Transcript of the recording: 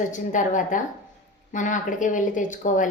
వచ్చిన తర్వాత మనం అక్కడికే వెళ్ళి తెచ్చుకోవాలి.